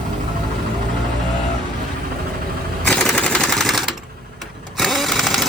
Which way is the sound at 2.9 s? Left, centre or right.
Centre.